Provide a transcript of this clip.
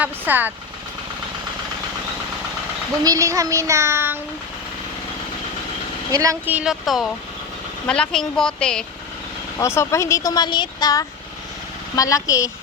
Kabsat. Bumili kami ng ilang kilo to. Malaking bote. O, so pa hindi to maliit ah. Malaki.